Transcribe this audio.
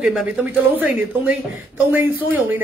မမီသမီးတလုံးစိန်နေ3သိန်း3သိန်းစိုးရုံလေး။